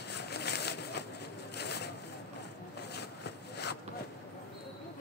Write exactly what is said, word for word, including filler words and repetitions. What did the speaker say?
(no speech)